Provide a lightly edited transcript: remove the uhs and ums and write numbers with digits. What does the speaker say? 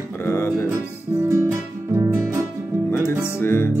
Радость на лице.